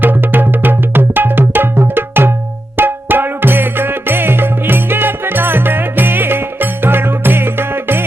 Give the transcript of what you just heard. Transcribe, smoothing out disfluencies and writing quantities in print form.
काळू घे ग घे इंगळच नान घे, काळू घे ग घे.